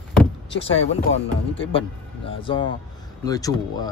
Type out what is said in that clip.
Chiếc xe vẫn còn những cái bẩn do người chủ.